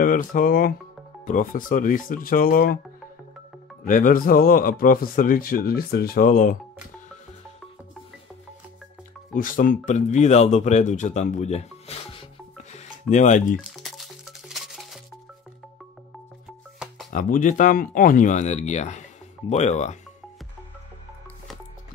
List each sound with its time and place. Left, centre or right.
0.0 s speech: left
3.8 s speech: left
9.3 s speech: left
13.6 s music: centre
16.4 s music: centre
17.1 s speech: left